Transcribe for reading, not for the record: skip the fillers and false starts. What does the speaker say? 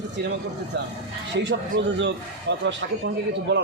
Cinema করতে চান, সেই সব প্রযোজক অথবা শাকিব খানকে কিছু বলার।